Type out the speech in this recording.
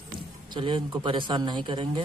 चलिए इनको परेशान नहीं करेंगे।